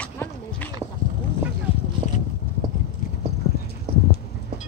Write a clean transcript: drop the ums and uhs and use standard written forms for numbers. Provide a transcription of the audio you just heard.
나는 내 뒤에 있다.